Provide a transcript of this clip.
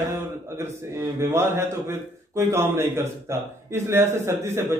और अगर बीमार है तो फिर कोई काम नहीं कर सकता। इस लिहाज से सर्दी से।